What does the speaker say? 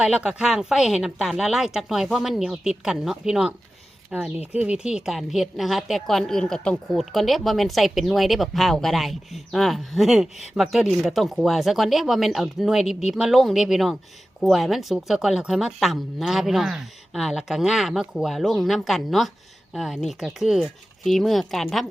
แล้วก็ค้างไฟให้น้ำตาลละลายจักหน่อย เพราะมันเหนียวติดกันเนาะพี่น้อง นี่คือวิธีการเฮ็ดนะคะ แต่ก่อนอื่นก็ต้องขูดก่อนเด้ บ่แม่นใส่เป็นหน่วยเด้ บักพร้าวก็ได้ บักถั่วดินก็ต้องคั่วซะก่อนเด้ บ่แม่นเอาหน่วยดิบๆ มาลงเด้พี่น้อง คั่วให้มันสุกซะก่อนแล้วค่อยมาตำนะคะพี่น้อง แล้วก็งามาคั่วลงนำกันเนาะ นี่ก็คือฝีมือการทำ